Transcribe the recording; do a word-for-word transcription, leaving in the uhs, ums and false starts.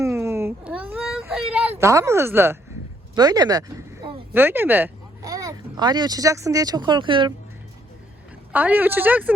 Hızlı hızlı biraz. Daha mı hızlı? Böyle mi? Evet. Böyle mi? Evet. Arya uçacaksın diye çok korkuyorum. Arya uçacaksın.